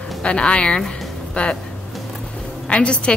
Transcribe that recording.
An iron, but I'm just